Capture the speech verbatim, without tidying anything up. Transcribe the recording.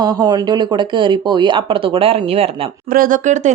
ഹോളിന്റെ ഉള്ളിൽ കൂടെ കയറി പോയി അപ്പുറത്തു കൂടെ ഇറങ്ങി വരണം. വ്രതമൊക്കെ എടുത്തതിന്.